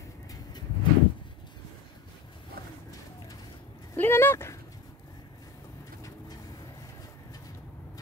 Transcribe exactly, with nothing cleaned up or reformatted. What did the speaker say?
Halina, anak.